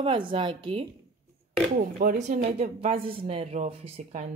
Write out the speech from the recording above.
Βαζάκι που μπορείς, εννοείται, βάζεις νερό φυσικά.